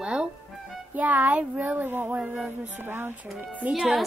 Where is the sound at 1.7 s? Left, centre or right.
Right.